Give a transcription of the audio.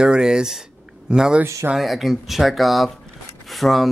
There it is. Another shiny I can check off from